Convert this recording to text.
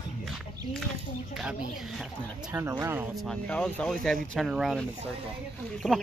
Got me having to turn around all the time. Dogs always have you turn around in a circle. Come on.